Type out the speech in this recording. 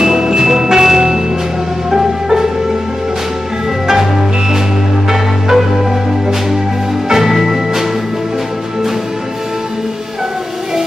(no speech)